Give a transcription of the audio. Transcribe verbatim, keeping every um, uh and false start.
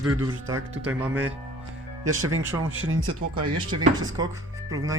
Duży, tak? Tutaj mamy jeszcze większą średnicę tłoka, jeszcze większy skok w porównaniu.